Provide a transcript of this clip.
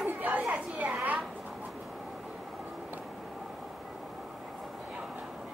你掉下去呀！